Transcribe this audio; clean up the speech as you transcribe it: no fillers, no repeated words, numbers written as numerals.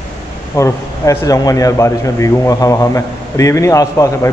और ऐसे जाऊंगा नहीं यार, बारिश में भीगूंगा खामा खा मैं। और ये भी नहीं आसपास है भाई।